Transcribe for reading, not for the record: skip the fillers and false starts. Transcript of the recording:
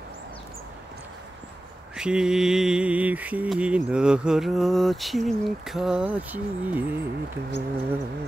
휘휘 늘어진 가지에다.